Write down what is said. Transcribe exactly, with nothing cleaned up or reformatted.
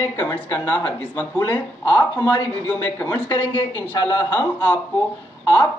Comments करना हरगिज़ मत भूलें। आप हमारी वीडियो में कमेंट्स करेंगे, इंशाल्लाह हम आपको आप।